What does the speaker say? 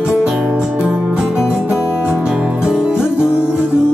Так долго.